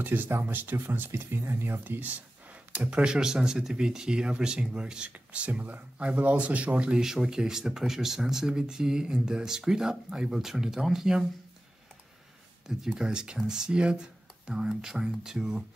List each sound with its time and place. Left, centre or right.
0.0 s speech: right; by 11.2 s centre
12.6 s speech: centre